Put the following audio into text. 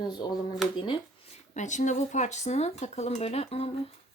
Oğlumun dediğini. Evet, şimdi bu parçasını takalım böyle ama bu.